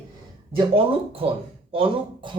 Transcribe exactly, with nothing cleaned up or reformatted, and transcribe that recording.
যে অনুক্ষণ, অনুক্ষণ।